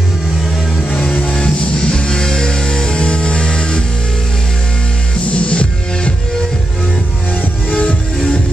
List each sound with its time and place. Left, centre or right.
1.3 s music: left
5.5 s music: left